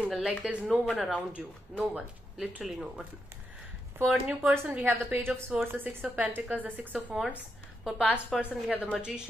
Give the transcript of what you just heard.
Like there's no one around you. No one. Literally no one. For new person, we have the Page of Swords, the Six of Pentacles, the Six of Wands. For past person, we have the Magician.